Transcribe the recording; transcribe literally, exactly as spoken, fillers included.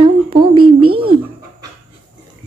Shampoo, baby.